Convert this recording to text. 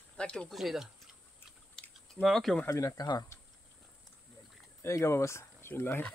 Takke bukuseyda. Maaqok yom cabinakka ha. Ee gaba bas. Bismillah.